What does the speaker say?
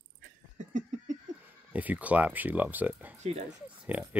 If you clap, she loves it. She does. Yeah.